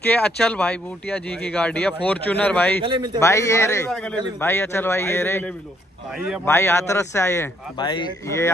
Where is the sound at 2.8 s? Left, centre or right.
Centre.